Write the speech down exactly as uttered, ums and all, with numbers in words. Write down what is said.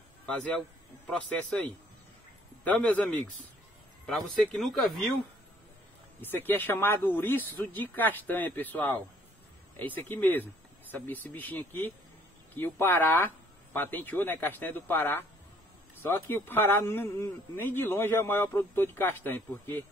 Fazer o processo aí. Então, meus amigos, para você que nunca viu, isso aqui é chamado ouriço de castanha, pessoal. É isso aqui mesmo. Esse bichinho aqui que o Pará patenteou, né? Castanha do Pará. Só que o Pará nem de longe é o maior produtor de castanha, porque